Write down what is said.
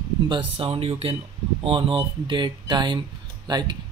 Buzz sound you can on off, date, time, like.